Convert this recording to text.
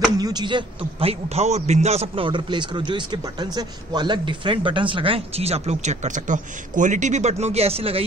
New चीज़ है तो भाई उठाओ और बिंदास अपना ऑर्डर प्लेस करो। जो इसके बटन्स है वो अलग डिफरेंट बटन्स लगाएं, चीज़ आप लोग चेक कर सकते हो। क्वालिटी भी बटनों की ऐसी लगाई।